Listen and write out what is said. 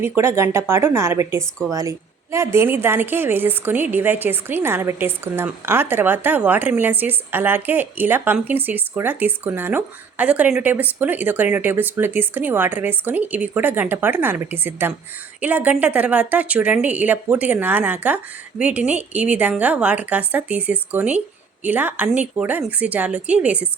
ఇవి కూడా గంట పాటు నానబెట్టేసుకోవాలి. ఇలా దేనికి దానికే వేసేసుకుని డివైడ్ చేసుకుని నానబెట్టేసుకుందాం. ఆ తర్వాత water melon seeds అలాగే ఇలా పంకిన్ సీడ్స్ కూడా తీసుకున్నాను. అదొక 2 టేబుల్ స్పూన్లు, ఇదొక 2 టేబుల్ స్పూన్లు తీసుకుని వాటర్ వేసుకుని ఇవి కూడా గంట పాటు నానబెట్టేసిద్దాం. ఇలా గంట తర్వాత చూడండి, ఇలా పూర్తిగా నానాక వీటిని ఈ విధంగా వాటర్ కాస్త తీసేసుకొని ఇలా అన్నీ కూడా మిక్సీ జార్లోకి వేసేసుకో.